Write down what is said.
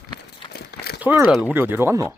토요일 날 우리 어디로 갔노?